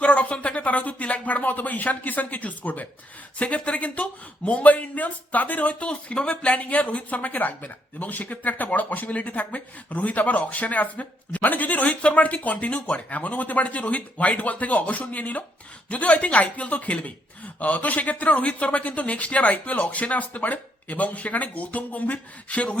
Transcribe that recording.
করার অপশন থাকলে তারা হয়তো তিলক ভার্মা অথবা ঈশান কিষানকে চুজ করবে। সেক্ষেত্রে কিন্তু মুম্বাই ইন্ডিয়ান্স তাদের হয়তো সেভাবে প্ল্যানিং এ রোহিত শর্মাকে রাখবে না এবং সেক্ষেত্রে একটা বড় পসিবিলিটি থাকবে রোহিত আবার অকশনে আসবে। মানে যদি রোহিত শর্মা আর কি কন্টিনিউ করে, এমনও হতে পারে যে রোহিত হোয়াইট বল থেকে অবসর নিয়ে নিল, যদিও I think IPL তো খেলবেই। তো সেক্ষেত্রে রোহিত শর্মা কিন্তু next year IPL অকশনে আসতে পারে এবং সেখানে গৌতম গম্ভীর সে রোহিত